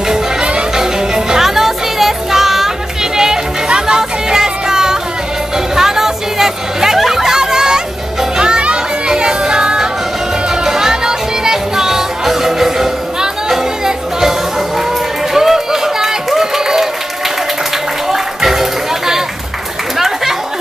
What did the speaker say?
楽しいですか？楽しいです。楽しいですか？楽しいです。いや、汚い。楽しいですか？楽しいですか？楽しいですか？大好き。やばい。